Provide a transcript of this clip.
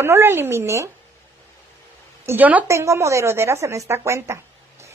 No lo eliminé. Y yo no tengo moderoderas en esta cuenta.